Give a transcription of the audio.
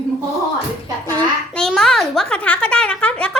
หม้อหรือกระทะ ในหม้อหรือว่ากระทะก็ได้นะครับ แล้วก็